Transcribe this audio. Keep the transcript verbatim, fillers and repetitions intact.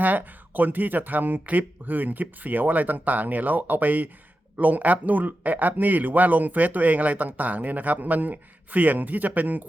ฮะคนที่จะทำคลิปหื่นคลิปเสียวอะไรต่างๆเนี่ยแล้วเอาไป ลงแอปนู่นแอปนี่หรือว่าลงเฟซตัวเองอะไรต่างๆเนี่ยนะครับมันเสี่ยงที่จะเป็น